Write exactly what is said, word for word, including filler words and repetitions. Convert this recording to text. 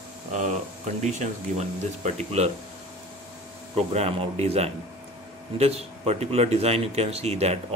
uh, conditions given in this particular program of design. In this particular design, you can see that.